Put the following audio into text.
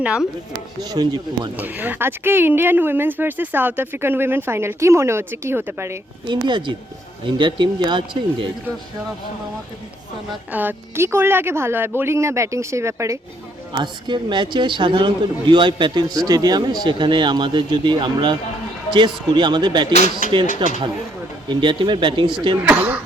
নাম? সঞ্জীব কুমার দত্ত। আজকে Indian women's versus South African women final, কি মনে হচ্ছে, কি হতে পারে? ইন্ডিয়া জিতবে। ইন্ডিয়ার টিম যা আছে, ইন্ডিয়া জিতবে। কি করলে আগে ভালো হয়, বোলিং না ব্যাটিং, সেই ব্যাপারে? আজকের ম্যাচে সাধারণত ডিওয়াই প্যাটেল স্টেডিয়ামে, সেখানে আমাদের যদি আমরা চেস করি, আমাদের ব্যাটিং স্ট্রেংথটা ভালো, ইন্ডিয়া টিমের ব্যাটিং স্ট্রেংথ ভালো।